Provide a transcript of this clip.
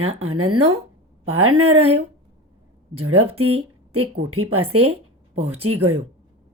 આનંદનો પાર ન રહ્યો. ઝડપથી તે કોઠી પાસે પહોંચી ગયો.